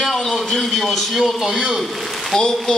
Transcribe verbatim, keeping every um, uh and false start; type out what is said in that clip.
の準備をしようという方向。